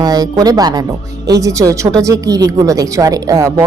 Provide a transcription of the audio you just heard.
করে বানানো। এই যে ছোট যে কি রিংগুলো দেখছো, আর বড়।